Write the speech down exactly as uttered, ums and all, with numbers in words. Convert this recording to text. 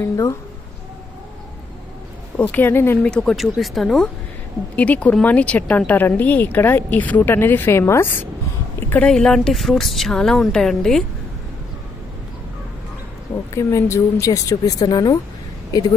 Okay అండి, నేను మీకు ఒకటి చూపిస్తాను. ఇది కుర్మాని చెట్టు అంటారండి. ఇక్కడ ఈ ఫ్రూట్ అనేది ఫేమస్. ఇక్కడ ఇలాంటి ఫ్రూట్స్ చాలా ఉంటాయండి. ఓకే, నేను జూమ్ చేసి చూపిస్తున్నాను. ఇది.